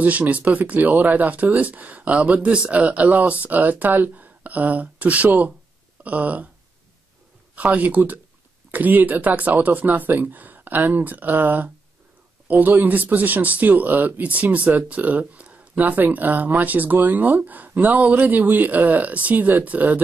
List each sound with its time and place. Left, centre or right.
0.0 s speech: right
7.5 s speech: right